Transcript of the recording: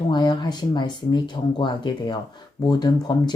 통하여 하신 말씀이 견고하게 되어 모든 범죄.